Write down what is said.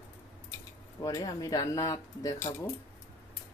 পরে আমি রান্না দেখাবো।